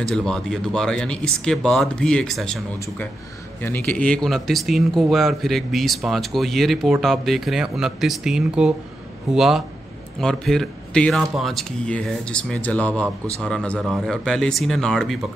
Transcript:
जलवा दिया दोबारा, यानी इसके बाद भी एक सेशन हो चुका है, यानी कि एक 29/3 को हुआ है और फिर एक 20/5 को। ये रिपोर्ट आप देख रहे हैं 29/3 को हुआ और फिर 13/5 की ये है जिसमें जला हुआ आपको सारा नज़र आ रहा है। और पहले इसी ने नाड़ भी पकड़ी।